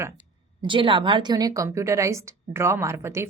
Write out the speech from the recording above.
જે લાભાર્થીઓને computerised draw મારફતે.